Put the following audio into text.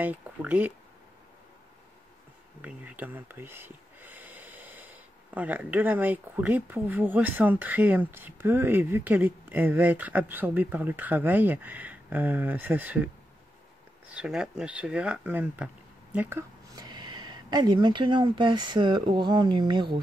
Maille coulée, bien évidemment pas ici. Voilà, de la maille coulée pour vous recentrer un petit peu, et vu qu'elle va être absorbée par le travail, cela ne se verra même pas. D'accord? Allez, maintenant on passe au rang numéro